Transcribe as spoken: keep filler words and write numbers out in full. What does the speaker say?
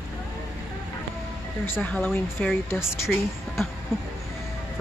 There's a Halloween fairy dust tree.